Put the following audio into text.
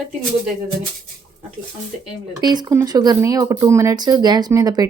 తినబుద్ధి అవుతుందని అట్లా, అంతే, ఏం లేదు. తీసుకున్న షుగర్ని ఒక 2 మినిట్స్ గ్యాస్ మీద పెట్టి.